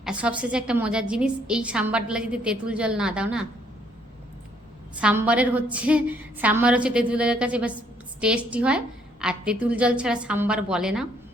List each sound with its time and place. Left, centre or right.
0.0 s a woman's voice: centre
4.9 s a woman's voice: centre